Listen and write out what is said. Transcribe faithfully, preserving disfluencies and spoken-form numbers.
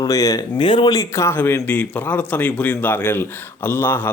நேர்வழிக்காக வேண்டி பிரார்த்தனை புரிந்தார்கள். அல்லாஹ்.